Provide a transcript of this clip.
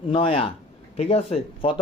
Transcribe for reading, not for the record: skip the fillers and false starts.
নয়া, ঠিক আছে।